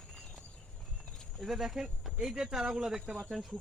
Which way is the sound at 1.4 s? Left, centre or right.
Centre.